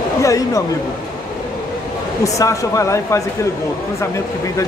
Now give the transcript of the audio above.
E aí, meu amigo, o Sasha vai lá e faz aquele gol. O cruzamento que vem da